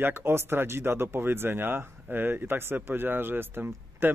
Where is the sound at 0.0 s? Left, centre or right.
Right.